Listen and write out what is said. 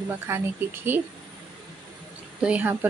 मखाने की खीर। तो यहाँ पर।